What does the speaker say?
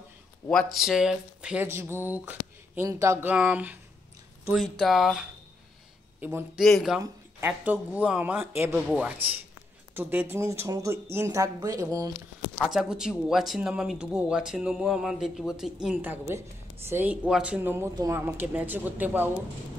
WhatsApp, Facebook, Instagram, Twitter এবং Telegram, এতগুলো আমার অ্যাপও আছে। তো ডেসক্রিপশন সমস্ত ইন থাকবে এবং আশা করছি হোয়াটসঅ্যাপ নাম্বার আমি দেবো, হোয়াটসঅ্যাপ নম্বর আমার ডেসক্রিপশনে ইন থাকবে। সেই হোয়াটসঅ্যাপ নম্বর তোমরা আমাকে মেসেজ করতে পারো।